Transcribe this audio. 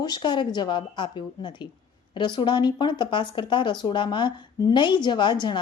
સંતોષકારક જવાબ આપ્યો નથી. રસોડાની પણ તપાસ કરતા રસોડામાં નહીં જવા જણાવ્યું.